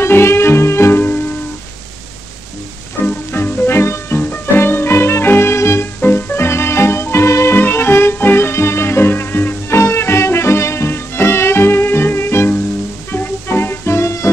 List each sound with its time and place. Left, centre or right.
0.0 s music: left
3.3 s music: left
5.9 s music: left